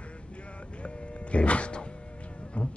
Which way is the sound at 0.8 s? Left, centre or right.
Left.